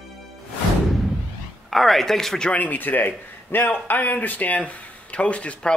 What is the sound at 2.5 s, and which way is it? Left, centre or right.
A man's voice, left.